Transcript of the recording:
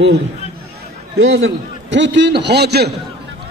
Bo'ldi. Yozing. Putin hoji.